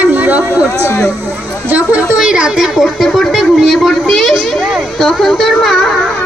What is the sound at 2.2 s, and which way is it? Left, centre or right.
Speech, centre.